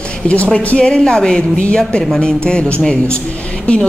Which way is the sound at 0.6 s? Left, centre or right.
Left.